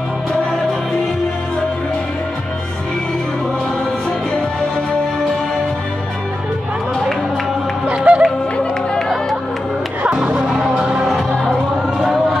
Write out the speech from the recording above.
Where the fields are green, see you once again.